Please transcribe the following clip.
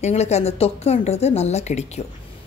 எங்களுக்கு அந்த தொக்குன்றது நல்லா கிடைக்கும்.